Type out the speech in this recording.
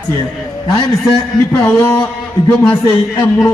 Na ayɛ ne sɛ nnipa a ɛwɔ dwom ha sei ɛmmoro.